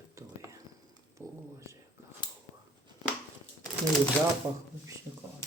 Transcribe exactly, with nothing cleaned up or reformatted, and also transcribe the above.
Готує. Боже, яка. Ну і запах вообще класс.